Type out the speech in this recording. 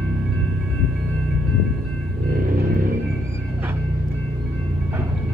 (no speech)